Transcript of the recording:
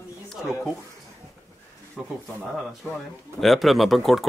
Slå kort. Slå kort sånn. Nei, nei, slå han inn. Jeg prøvde meg på en kort.